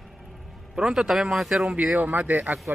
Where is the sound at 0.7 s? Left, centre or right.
Centre.